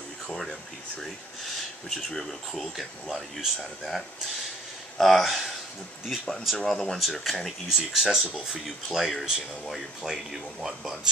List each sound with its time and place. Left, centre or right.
0.3 s speech: centre
1.9 s speech: centre